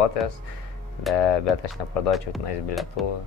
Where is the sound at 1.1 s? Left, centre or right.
Left.